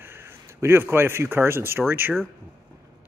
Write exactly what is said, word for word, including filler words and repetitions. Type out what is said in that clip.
We do have quite a few cars in storage here.